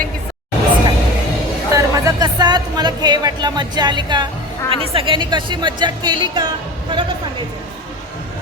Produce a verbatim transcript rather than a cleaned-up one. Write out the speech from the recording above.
Thank you. तर माझा कसा तुम्हाला खेळ वाटला, मज्जा आली का आणि सगळ्यांनी कशी मज्जा केली का, खरं सांगायचं.